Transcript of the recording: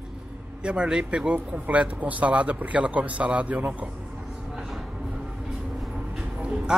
E a Marley pegou completo com salada, porque ela come salada e eu não como.